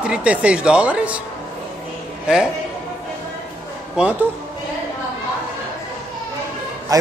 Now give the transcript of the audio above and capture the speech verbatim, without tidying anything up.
trinta e seis dólares? É? Quanto? Aí.